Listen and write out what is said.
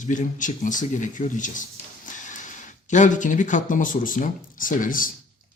Birim çıkması gerekiyor diyeceğiz. Geldik yine bir katlama sorusuna. Severiz.